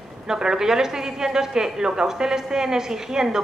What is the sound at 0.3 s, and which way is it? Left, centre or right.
A woman's voice, right.